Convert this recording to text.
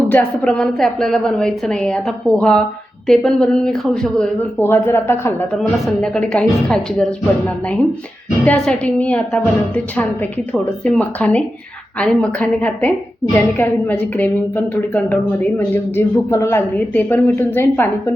खूप जास्त प्रमाणात आपल्याला बनवायचं नाही आहे. आता पोहा ते पण बनवून मी खाऊ शकतो, पण पोहा जर आता खाल्ला तर मला संध्याकाळी काहीच खायची गरज पडणार नाही. त्यासाठी मी आता बनवते छानपैकी थोडेसे मखाने आणि मखाने खाते, ज्याने काय होईल, माझी क्रेविंग पण थोडी कंट्रोलमध्ये येईल, म्हणजे जी भूक मला लागली आहे ते पण मिटून जाईल, पाणी पण.